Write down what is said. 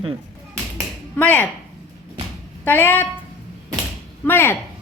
मळ्यात, तळ्यात, मळ्यात.